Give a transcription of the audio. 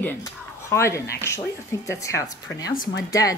Haydn, actually. I think that's how it's pronounced. My dad